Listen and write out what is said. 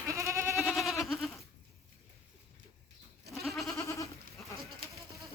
(no speech)